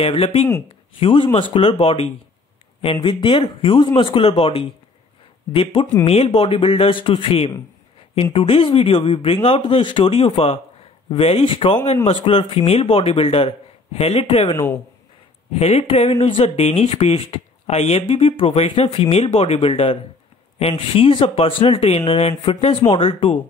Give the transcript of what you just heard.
Developing huge muscular body, and with their huge muscular body, they put male bodybuilders to shame. In today's video, we bring out the story of a very strong and muscular female bodybuilder, Helle Trevino. Helle Trevino is a Danish-based IFBB professional female bodybuilder, and she is a personal trainer and fitness model too.